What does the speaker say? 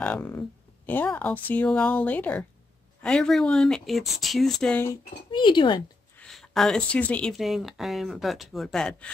yeah, I'll see you all later. Hi everyone, it's Tuesday. What are you doing? It's Tuesday evening. I'm about to go to bed.